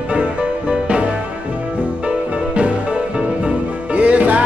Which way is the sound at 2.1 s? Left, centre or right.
Right.